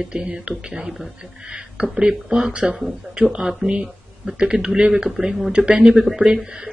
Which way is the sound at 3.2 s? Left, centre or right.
Centre.